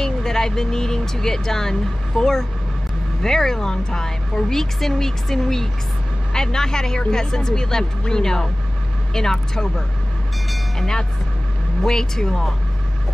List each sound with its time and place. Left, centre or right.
0.0 s speech: centre
11.8 s speech: centre